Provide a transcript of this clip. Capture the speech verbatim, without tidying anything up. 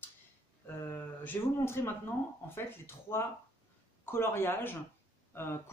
Euh, je vais vous montrer maintenant en fait les trois coloriages euh,